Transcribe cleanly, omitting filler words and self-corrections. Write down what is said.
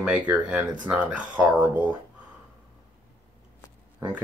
Maker, and it's not horrible. Okay.